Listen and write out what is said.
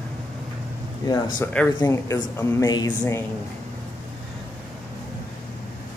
Yeah, so everything is amazing.